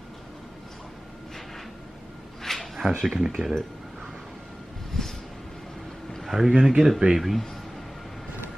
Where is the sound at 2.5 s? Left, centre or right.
Centre.